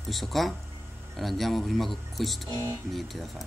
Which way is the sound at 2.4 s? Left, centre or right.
Right.